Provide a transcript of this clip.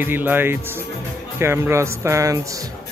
LED lights, camera stands.